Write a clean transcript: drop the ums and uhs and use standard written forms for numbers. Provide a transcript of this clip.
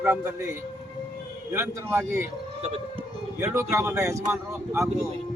ಗ್ರಾಮದಲ್ಲಿ ನಿರಂತರವಾಗಿ ಎರಡೂ ಗ್ರಾಮದ ಯಜಮಾನರು ಹಾಗೂ.